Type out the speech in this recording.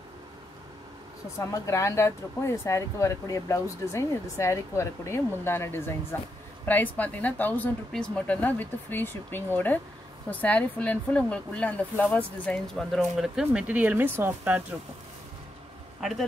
So செம்ம கிராண்டாக இருக்கும். இது சாரீக்கு வரக்கூடிய ப்ளவுஸ் டிசைன், இது சாரீக்கு வரக்கூடிய முந்தான டிசைன்ஸ் தான். ப்ரைஸ் பார்த்தீங்கன்னா 1000 ருபீஸ் மட்டும்தான் with free ஷிப்பிங்கோட. So saree full and full உங்களுக்கு உள்ள அந்த ஃப்ளவர்ஸ் டிசைன்ஸ் வந்துடும். உங்களுக்கு மெட்டீரியலுமே சாஃப்டாக இருக்கும். அடுத்த.